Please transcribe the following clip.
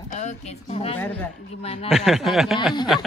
Oke, sekarang gimana rasanya?